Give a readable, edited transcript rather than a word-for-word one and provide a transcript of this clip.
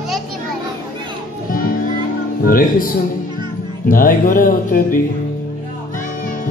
Rekli su mi najgore o tebi.